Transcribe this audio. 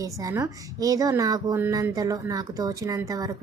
చేశాను. ఏదో నాకు ఉన్నంతలో, నాకు తోచినంత వరకు.